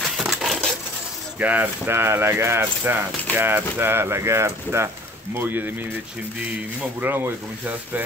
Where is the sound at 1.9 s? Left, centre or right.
Right.